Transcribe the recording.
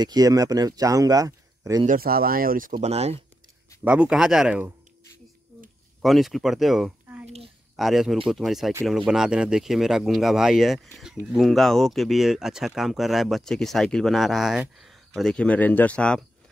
देखिए मैं अपने चाहूँगा रेंजर साहब आएँ और इसको बनाएं। बाबू कहाँ जा रहे हो? कौन स्कूल पढ़ते हो? RS में। रुको, तुम्हारी साइकिल हम लोग बना देना। देखिए मेरा गुंगा भाई है, गुंगा हो के भी अच्छा काम कर रहा है, बच्चे की साइकिल बना रहा है। और देखिए मेरे रेंजर साहब।